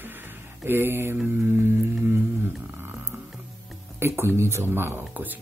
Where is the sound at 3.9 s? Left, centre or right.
Right.